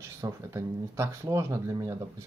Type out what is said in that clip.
Часов это не так сложно для меня, допустим.